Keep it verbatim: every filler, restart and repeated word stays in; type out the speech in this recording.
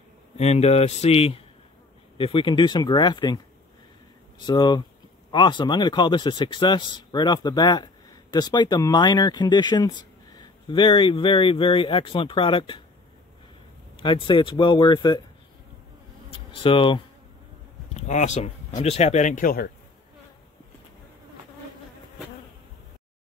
and uh, see if we can do some grafting. So awesome. I'm gonna call this a success right off the bat, despite the minor conditions. Very, very, very excellent product. I'd say it's well worth it. So awesome. I'm just happy I didn't kill her.